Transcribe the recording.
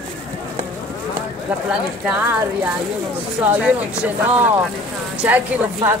La planetaria, io non lo so, io non ce l'ho. C'è chi lo fa.